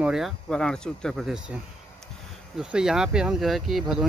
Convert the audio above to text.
मौर्य, वाराणसी, उत्तर प्रदेश से। दोस्तों यहाँ पे हम जो है कि भदोही।